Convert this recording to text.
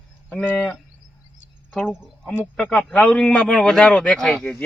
અને થોડુંક અમુક ટકા ફ્લાવરિંગમાં પણ વધારો દેખાય છે.